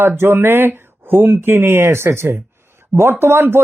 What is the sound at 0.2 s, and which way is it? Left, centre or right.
Speech, right.